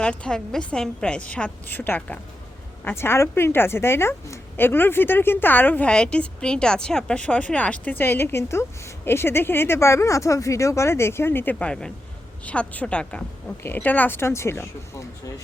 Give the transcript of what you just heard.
Colour থাকবে, same price 700 টাকা। আচ্ছা, আরও প্রিন্ট আছে, তাই না? এগুলোর ভিতরে কিন্তু আরও ভ্যারাইটিস প্রিন্ট আছে। আপনার সরাসরি আসতে চাইলে কিন্তু এসে দেখে নিতে পারবেন অথবা ভিডিও কলে দেখেও নিতে পারবেন। 700 টাকা। ওকে, এটা লাস্ট অন ছিল। 550।